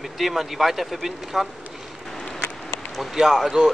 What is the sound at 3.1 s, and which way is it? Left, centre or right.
Speech, centre.